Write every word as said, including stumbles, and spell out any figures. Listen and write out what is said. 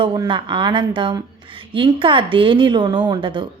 ఉన్న ఆనందం ఇంకా దేనిలోనూ ఉండదు.